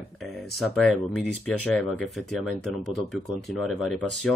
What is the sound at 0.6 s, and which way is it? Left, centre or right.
Speech, centre.